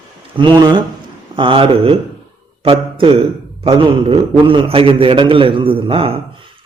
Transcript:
3, 6, 10, 11, 1 ஆகிய இந்த இடங்கள்ல இருந்ததுன்னா.